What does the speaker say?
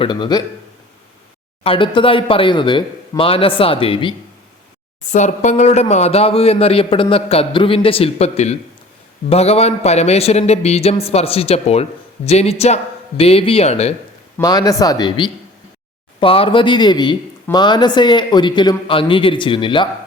പ്പെടുന്നത്. അടുത്തതായി പറയുന്നത് മാനസാദേവി. സർപ്പങ്ങളുടെ മാതാവ് എന്നറിയപ്പെടുന്ന കദ്രുവിന്റെ ശില്പത്തിൽ ഭഗവാൻ പരമേശ്വരന്റെ ബീജം സ്പർശിച്ചപ്പോൾ ജനിച്ച ദേവിയാണ് മാനസാദേവി. പാർവതീദേവി മാനസയെ ഒരിക്കലും അംഗീകരിച്ചിരുന്നില്ല.